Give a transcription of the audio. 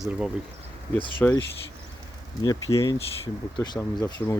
Rezerwowych jest 6, nie 5, bo ktoś tam zawsze mówi.